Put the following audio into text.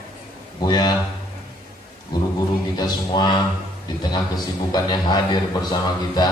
Buya, guru-guru kita semua di tengah kesibukannya hadir bersama kita.